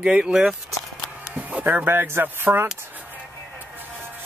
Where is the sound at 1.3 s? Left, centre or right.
Right.